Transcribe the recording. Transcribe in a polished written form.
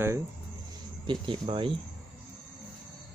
ពាក្យទី3។